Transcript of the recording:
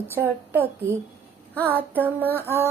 છટકી, હાથમાં.